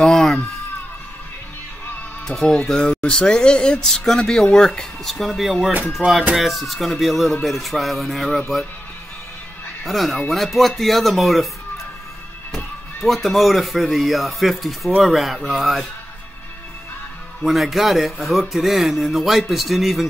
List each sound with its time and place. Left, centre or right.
0.0 s a sound: centre
2.2 s speech: centre
2.7 s speech: centre
6.0 s speech: right
6.3 s speech: centre
9.8 s speech: centre
12.5 s speech: centre
17.4 s speech: centre